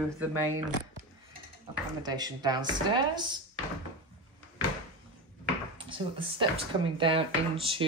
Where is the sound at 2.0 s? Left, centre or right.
Centre.